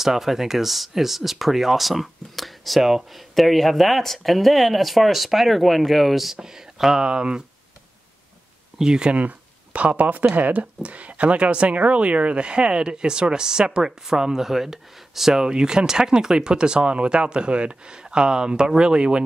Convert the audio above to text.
Stuff I think is pretty awesome. So there you have that. And then as far as Spider-Gwen goes, you can pop off the head. And like I was saying earlier, the head is sort of separate from the hood. So you can technically put this on without the hood, but really when